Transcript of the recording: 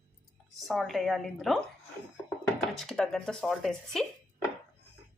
Salt వేయాలి ఇందులో, రుచికి తగ్గంత సాల్ట్ వేసేసి.